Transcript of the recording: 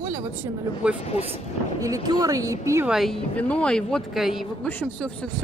Вообще на любой вкус. И ликеры, и пиво, и вино, и водка, и в общем все-все-все.